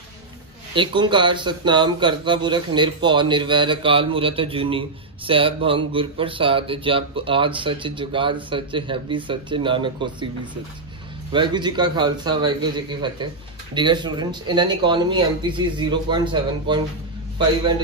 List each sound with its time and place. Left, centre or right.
0.7 s speech: centre
11.3 s speech: centre